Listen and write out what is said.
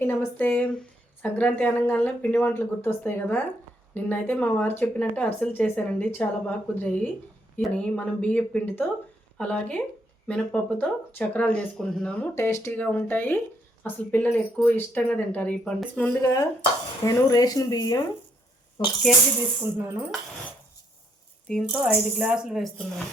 నమస్తే. సంక్రాంతి అనగానే పిండి వంటలు గుర్తొస్తాయి కదా. నిన్నైతే మా వారు చెప్పినట్టు అరిసెలు చేశానండి, చాలా బాగా కుదిరాయి. అని మనం బియ్యం పిండితో అలాగే మినపప్పుతో చక్రాలు చేసుకుంటున్నాము. టేస్టీగా ఉంటాయి, అసలు పిల్లలు ఎక్కువ ఇష్టంగా తింటారు ఈ పండు. ముందుగా నేను రేషన్ బియ్యం 1 కేజీ తీసుకుంటున్నాను. దీంతో 5 గ్లాసులు వేస్తున్నాను.